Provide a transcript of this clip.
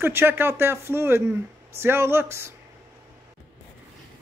Go check out that fluid and see how it looks.